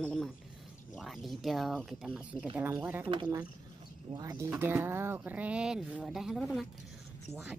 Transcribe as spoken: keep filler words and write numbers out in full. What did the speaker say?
Teman-teman. Wadidaw, kita masukin ke dalam wadah teman-teman. Wadidaw, keren. Ini wadahnya teman-teman.